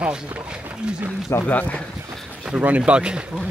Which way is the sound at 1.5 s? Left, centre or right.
Left.